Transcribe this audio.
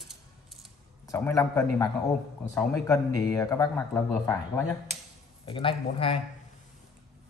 65 cân thì mặc nó ôm, còn 60 cân thì các bác mặc là vừa phải các bác nhé. Đấy, cái nách 42.